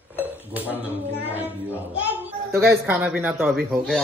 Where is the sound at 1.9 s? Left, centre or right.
Centre.